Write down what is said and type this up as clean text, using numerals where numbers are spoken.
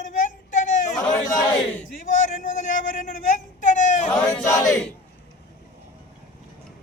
వెంటనే, జీవో 252 వెంటనే.